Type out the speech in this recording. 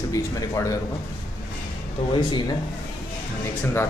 बीच में रिकॉर्ड करूँगा। तो वही सीन है। निक्सन।